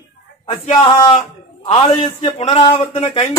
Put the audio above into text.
அஸ்யாஹ ஆலயஸ்ய புனராவர்த்தன.